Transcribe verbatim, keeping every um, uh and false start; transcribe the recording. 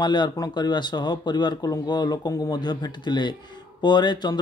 ମାଲ୍ୟ ଅର୍ପଣ କରିବା ସହ ପରିବାର ଲୋକଙ୍କୁ ମଧ୍ୟ ଭେଟିଥିଲେ। ପରେ ଚନ୍ଦ୍ର।